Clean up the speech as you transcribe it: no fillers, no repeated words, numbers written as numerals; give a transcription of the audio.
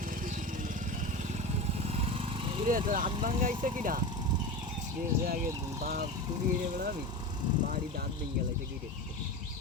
কিরে, তোর হাত ভাঙ্গাইছে কিরা? যে আগে বা চুরি এড়ে বেড়াবি, বাড়ি দাঁত ভেঙে গেছে কি দেখতে।